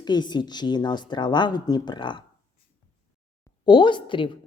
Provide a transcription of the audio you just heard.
Січі на островах Дніпра. Острів.